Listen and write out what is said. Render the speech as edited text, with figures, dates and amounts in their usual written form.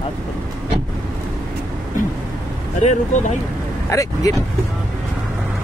अरे रुको भाई। अरे।